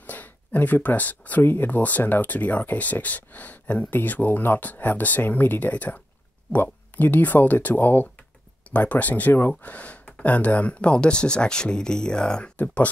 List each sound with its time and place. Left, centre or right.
0.0 s speech: left